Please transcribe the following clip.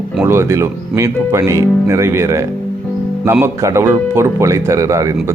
முழுவதிலும் மீட்பு பணி நிறைவேற நமக்கு கடவுள் பொறுப்புகளை தருகிறார் என்பது.